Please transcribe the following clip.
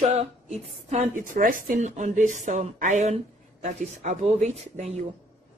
Sure, it's resting on this iron that is above it. Then you